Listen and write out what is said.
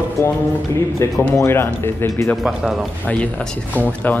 Pon un clip de cómo era antes del video pasado. Ahí es, así es como estaba.